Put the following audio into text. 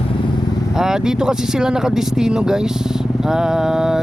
Dito kasi sila nakadestino, guys.